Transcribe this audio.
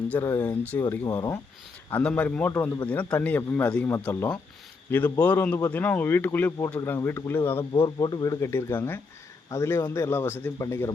5.5 inch வரைக்கும் வரும். அந்த மாதிரி மோட்ரு வந்து பார்த்திங்கன்னா தண்ணி எப்பவுமே அதிகமாக தள்ளும். இது போர் வந்து பார்த்திங்கன்னா அவங்க வீட்டுக்குள்ளேயே போட்டிருக்கிறாங்க. வீட்டுக்குள்ளேயே அதான் போர் போட்டு வீடு கட்டியிருக்காங்க. அதிலே வந்து எல்லா வசதியும் பண்ணிக்கிற.